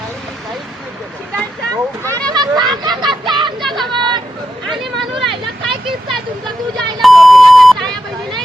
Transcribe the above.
शिकायचं? अरे मग सांगा कसं काय आमच्या जवळ आणि म्हणून राहिलं काय किस्सा आहे तुमचा? तुझ्या आईला झोपून आया बहिणी नाही.